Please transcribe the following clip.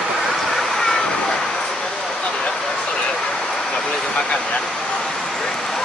Nggak boleh dimakan ya.